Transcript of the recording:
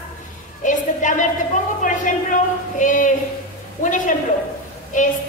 A ver, te pongo, por ejemplo, un ejemplo.